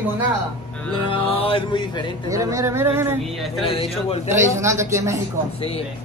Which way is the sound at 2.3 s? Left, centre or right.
Centre.